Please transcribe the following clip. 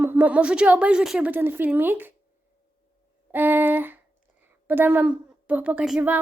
Możecie obejrzeć sobie ten filmik. Bo tam wam pokazywałem.